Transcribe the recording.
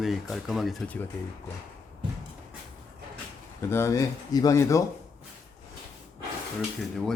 깔끔하게 설치가 되어 있고, 그 다음에 이 방에도 이렇게 이제.